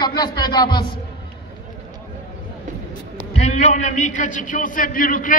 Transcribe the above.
قبلس پیدا بس۔ پھن لوق نہ می کھچی کھیونگسے بیوروکریٹ۔